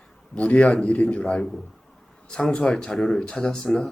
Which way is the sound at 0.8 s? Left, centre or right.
Centre.